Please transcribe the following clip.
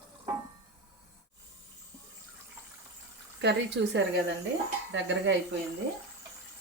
Curry చూసారు కదండి, దగ్గరగా అయిపోయింది.